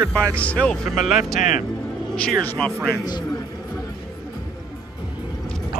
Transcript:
By itself in my lifetime. Cheers, my friends.